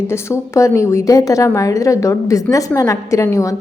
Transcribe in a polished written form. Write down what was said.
Super, ನೀವು ಇದೇ ಥರ ಮಾಡಿದರೆ ದೊಡ್ಡ ಬಿಸ್ನೆಸ್ ಮ್ಯಾನ್ ಆಗ್ತೀರಾ ನೀವು ಅಂತ.